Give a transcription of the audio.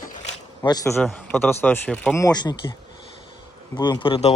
Бачите, вже подростающие помощники. Будемо передавати.